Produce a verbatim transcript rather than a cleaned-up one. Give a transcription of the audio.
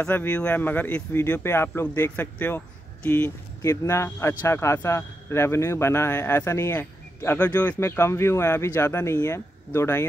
सा व्यू है, मगर इस वीडियो पे आप लोग देख सकते हो कि कितना अच्छा खासा रेवेन्यू बना है। ऐसा नहीं है कि अगर जो इसमें कम व्यू है, अभी ज़्यादा नहीं है, दो ढाई।